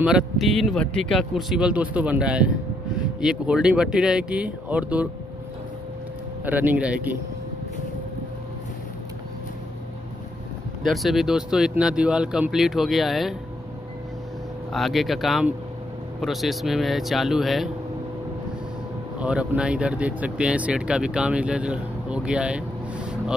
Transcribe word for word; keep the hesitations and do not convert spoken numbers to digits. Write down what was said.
हमारा तीन भट्टी का क्रूसिबल दोस्तों बन रहा है, एक होल्डिंग भट्टी रहेगी और दो रनिंग रहेगी। इधर से भी दोस्तों इतना दीवार कंप्लीट हो गया है, आगे का काम प्रोसेस में है, चालू है। और अपना इधर देख सकते हैं सेट का भी काम इधर हो गया है। और।